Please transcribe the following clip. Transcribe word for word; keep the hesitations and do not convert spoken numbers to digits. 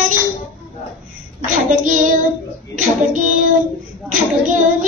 घागर घेऊन, घागर घेऊन, घागर घेऊन.